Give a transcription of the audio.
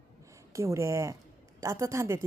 겨울에 따뜻한 데.